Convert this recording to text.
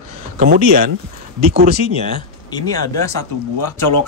Kemudian di kursinya ini ada satu buah colokan.